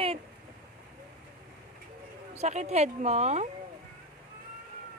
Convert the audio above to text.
Sakit head mo?